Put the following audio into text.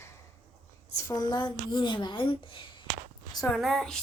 Sifondan yine ben. Sonra işte.